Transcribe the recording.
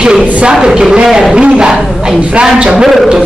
Ricchezza, perché lei arriva in Francia molto